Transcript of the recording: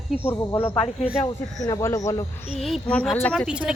কি করবো বলো, বাড়ি ফিরে যাওয়া উচিত কিনা বলো বলো। এই আমার ভালো লাগছে। পিছনে।